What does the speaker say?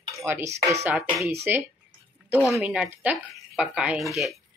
और इसके साथ भी इसे 2 मिनट तक पकाएंगे।